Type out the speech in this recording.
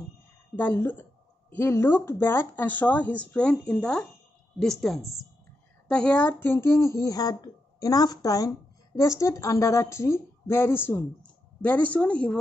He looked back and saw his friend in the distance. The hare, thinking he had enough time, rested under a tree. Very soon he